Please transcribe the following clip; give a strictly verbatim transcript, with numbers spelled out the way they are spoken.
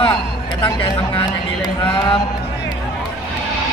จะตั้งใจทำงานอย่างดีเลยครับ